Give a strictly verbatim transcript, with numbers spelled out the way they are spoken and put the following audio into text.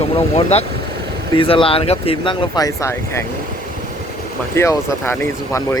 ชมรมคนรัก ดีสลานะครับ ทีมนั่งรถไฟสายแข็ง มาเที่ยวสถานีสุพรรณบุรี